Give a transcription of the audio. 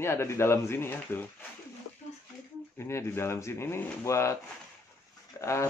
Ini ada di dalam sini ya tuh. Ini di dalam sini, ini buat.